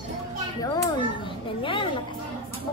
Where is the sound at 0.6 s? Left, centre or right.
Centre.